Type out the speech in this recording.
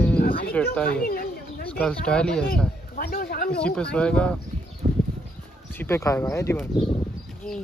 इसी लेटता है ये, इसका स्टाइल ही ऐसा है, इसी पे सोएगा, इसी पे खाएगा। है जीवन? जी।